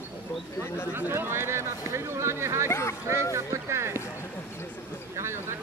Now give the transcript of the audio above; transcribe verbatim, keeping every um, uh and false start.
No jedeme, v klidu hlavně, háču, klid a pojďte. Káňo,.